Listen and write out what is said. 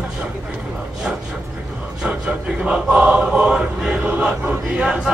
Chuck, pick 'em up, chuck, chuck, pick 'em up, chuck, chuck, pick 'em up, all aboard. Little luck will be.